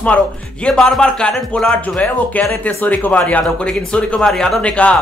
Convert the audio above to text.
मारो। ये बार बार Kieron Pollard जो है वो कह रहे थे सूर्य कुमार यादव को, लेकिन सूर्य कुमार यादव ने कहा।